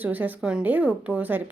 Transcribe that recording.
చూసేసుకోండి, ఉప్పు.